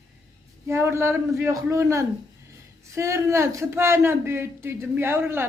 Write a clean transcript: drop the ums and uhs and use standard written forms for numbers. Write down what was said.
Yavrularımız yokluğuyla, sığırla, sıpayla büyüttüydüm yavrular.